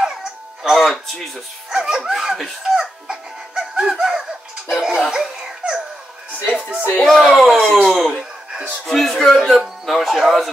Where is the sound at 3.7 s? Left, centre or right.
Centre.